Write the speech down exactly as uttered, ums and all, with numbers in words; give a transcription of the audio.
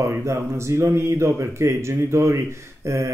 Da un asilo nido perché i genitori eh,